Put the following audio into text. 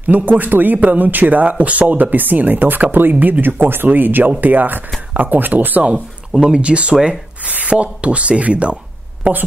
Não construir para não tirar o sol da piscina, então fica proibido de construir, de alterar a construção. O nome disso é fotosservidão. Posso